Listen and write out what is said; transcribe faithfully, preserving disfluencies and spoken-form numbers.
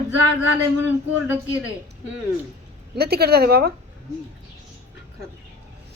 जाळ झालंय म्हणून कोरड केलंय. हम्म. लय तिखट झाले बाबा. खा.